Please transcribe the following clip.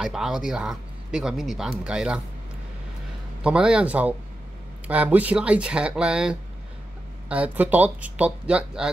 把嗰啲啦嚇，呢個係 mini 版唔計啦。同埋咧有陣時候每次拉尺咧，佢度度一。